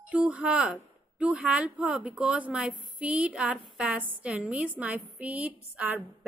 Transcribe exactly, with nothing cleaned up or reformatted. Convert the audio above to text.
To her, to help her, because my feet are fastened, means my feet are.